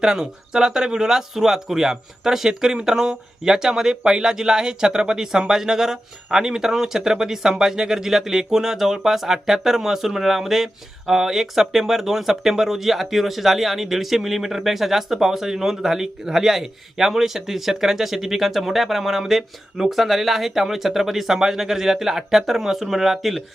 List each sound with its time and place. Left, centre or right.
0.0 s speech: centre